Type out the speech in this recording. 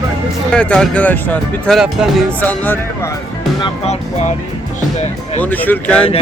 Evet arkadaşlar, bir taraftan insanlar Luna Park var işte. Konuşurken.